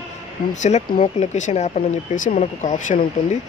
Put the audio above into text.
Select mock location app అని చెప్పేసి మనకు ఒక ఆప్షన్ ఉంటుంది.